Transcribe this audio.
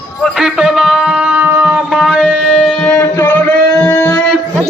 শীতলা মায়ের চরণে।